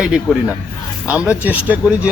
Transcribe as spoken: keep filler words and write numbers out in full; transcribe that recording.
করি না। আমরা চেষ্টা করি যে।